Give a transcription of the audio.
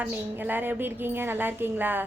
Morning. எல்லோரும் எப்படி இருக்கீங்க? நல்லா இருக்கீங்களா?